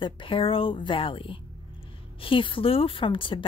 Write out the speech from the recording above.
The Paro Valley. He flew from Tibet.